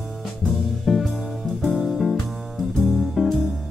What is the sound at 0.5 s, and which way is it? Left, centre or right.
Music, centre.